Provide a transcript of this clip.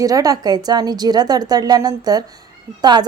जिरं टाकायचं आणि जिरं तडतडल्यानंतर ताजा.